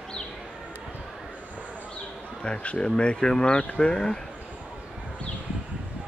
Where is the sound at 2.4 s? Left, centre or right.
Left.